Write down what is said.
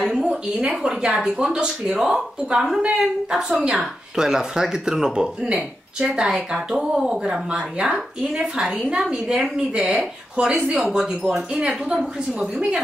Μου είναι χωριάτικο το σκληρό που κάνουμε τα ψωμιά. Το ελαφρά κιτρινοπό. Ναι. Και τα 100 γραμμάρια είναι φαρίνα 0-0, χωρίς διογκωτικό. Είναι τούτο που χρησιμοποιούμε για